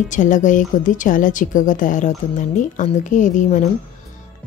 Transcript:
చల్లగా అయ్యే కొద్దీ చాలా చిక్కగా తయారవుతుందండి. అందుకే ఇది మనం